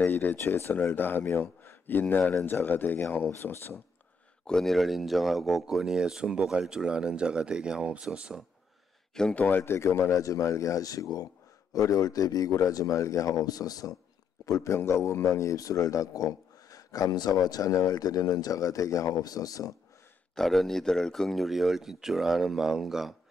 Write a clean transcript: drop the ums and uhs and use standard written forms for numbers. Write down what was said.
일에 최선을 다하며 인내하는 자가 되게 하옵소서. 권위를 인정하고 권위에 순복할 줄 아는 자가 되게 하옵소서. 형통할 때 교만하지 말게 하시고 어려울 때 비굴하지 말게 하옵소서. 불평과 원망의 입술을 닫고 감사와 찬양을 드리는 자가 되게 하옵소서. 다른 이들을 긍휼히 여길 줄 아는 마음과